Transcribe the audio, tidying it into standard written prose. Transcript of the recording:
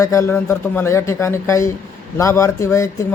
केल्यानंतर तुम्हाला या ठिकाणी काही लाभार्थी वैयक्तिक.